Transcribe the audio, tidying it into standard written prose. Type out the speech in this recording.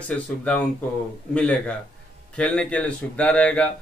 से सुविधा उनको मिलेगा, खेलने के लिए सुविधा रहेगा।